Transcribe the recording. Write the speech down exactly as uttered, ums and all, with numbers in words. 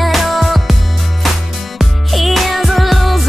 At all. He is a loser.